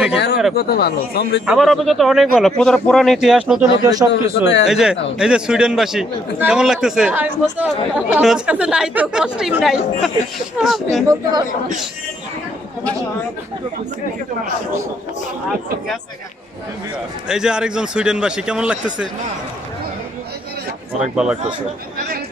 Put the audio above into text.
অভিজ্ঞতা ভালো, সমৃদ্ধ। আমার অভিজ্ঞতা অনেক ভালো, পুরান ইতিহাস, নতুন ইতিহাস, সবকিছু। এই যে সুইডেনবাসী, কেমন লাগতেছে? আমি বলতে পারবো না, আমার কাছে নাই তো, কস্টিউম নাই, আমি বলতে পারবো না। এই যে আরেকজন সুইডেনবাসী, কেমন লাগতেছে? অনেক ভালো লাগতেছে।